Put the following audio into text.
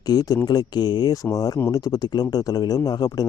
தென்கிழக்கே சுமார் 310 கிலோமீட்டர் தொலைவிலும், நாகப்பட்டினம்.